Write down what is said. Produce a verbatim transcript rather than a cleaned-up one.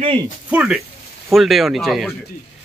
नहीं, full day. Full day होनी चाहिए।